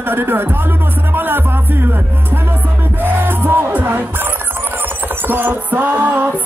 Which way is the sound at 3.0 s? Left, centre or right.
Right.